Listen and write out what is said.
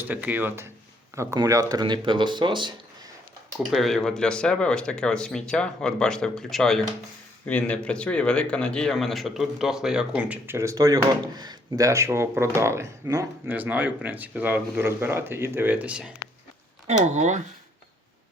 Ось такий от акумуляторний пилосос. Купив його для себе. Ось таке от сміття. От бачите, включаю, він не працює. Велика надія в мене, що тут дохлий акумчик. Через то його дешево продали. Ну, не знаю, в принципі, зараз буду розбирати і дивитися. Ого!